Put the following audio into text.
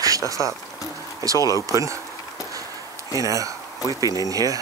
Stuff up. It's all open. You know, we've been in here.